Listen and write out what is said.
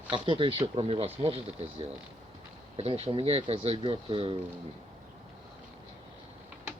А кто-то еще, кроме вас, может это сделать? Потому что у меня это займет.